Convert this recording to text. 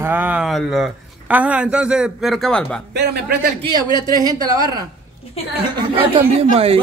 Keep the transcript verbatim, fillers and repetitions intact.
Ah, lo... Ajá, entonces, pero cabal va. Pero me presta el Kia, voy a tres gente a la barra. Ah, también va ahí.